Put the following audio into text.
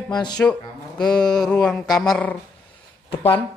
Masuk ke ruang kamar depan.